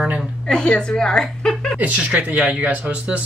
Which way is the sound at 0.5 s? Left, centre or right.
Centre.